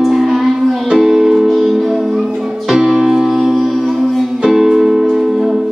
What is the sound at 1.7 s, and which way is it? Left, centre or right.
Music, centre.